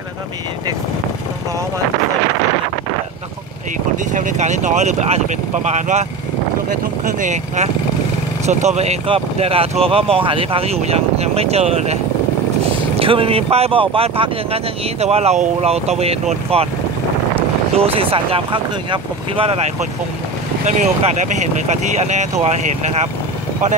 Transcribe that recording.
แล้วก็มีเด็กน้องๆมาเสิร์ฟ แล้วไอ้คนที่ใช้บริการนี่น้อยหรืออาจจะเป็นประมาณว่าช่วงแค่ทุ่มครึ่งเองนะ ส่วนตัวผมเองก็ดาราทัวร์ก็มองหาที่พักอยู่ยังไม่เจอเลย คือมันมีป้ายบอกบ้านพักอย่างนั้นอย่างนี้ แต่ว่าเราตะเวนวนก่อน ดูสีสันยามค่ำคืนครับ ผมคิดว่าหลายๆคนคงไม่มีโอกาสได้ไปเห็นเหมือนกับที่อแน่ทัวร์เห็นนะครับเพราะ